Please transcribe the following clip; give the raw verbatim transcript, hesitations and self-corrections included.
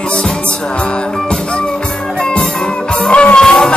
Sometimes. Oh.